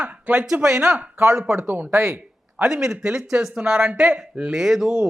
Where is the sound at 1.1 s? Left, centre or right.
Right.